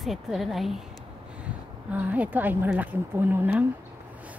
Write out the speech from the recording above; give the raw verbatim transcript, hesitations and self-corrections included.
Ito rin ay uh, ito ay malalaking puno ng